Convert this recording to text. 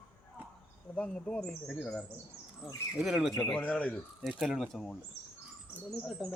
അത് അങ്ങോട്ട് മറിയില്ലേ? ഒരു കല്ലോട് വെച്ചോ, കല്ലോട് വെച്ചോ മുകളിൽ.